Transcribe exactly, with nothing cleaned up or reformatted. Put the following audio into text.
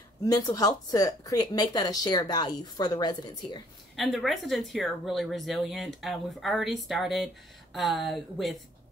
Mental health to create, make that a shared value for the residents here. And the residents here are really resilient. Um, we've already started uh, with